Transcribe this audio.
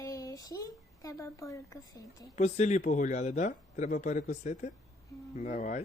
Всі треба перекусити. По селі погуляли, да? Треба перекусити? Давай.